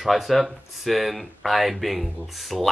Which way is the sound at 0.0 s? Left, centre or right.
Centre.